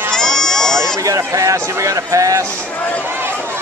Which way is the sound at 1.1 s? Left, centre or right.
Right.